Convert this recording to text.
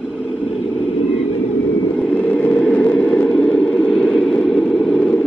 (no speech)